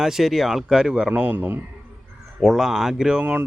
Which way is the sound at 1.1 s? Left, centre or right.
Right.